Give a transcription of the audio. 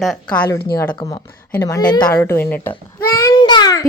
കാലൊടിഞ്ഞ് കിടക്കുമ്പോൾ അതിന്റെ മണ്ടേന്ന് താഴോട്ട് വീണിട്ട്. വേണ്ട.